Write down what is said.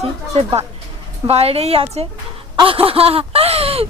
সে বাইরেই আছে।